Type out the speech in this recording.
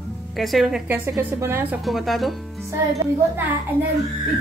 कैसे कैसे कैसे बनाया सबको बता दो। So we got that and then we